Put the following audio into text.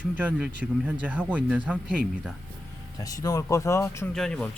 충전을 지금 현재 하고 있는 상태입니다. 자, 시동을 꺼서 충전이 멈춰.